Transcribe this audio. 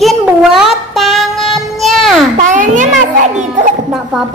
Buat tangannya. Tangannya masa gitu? Nggak apa-apa.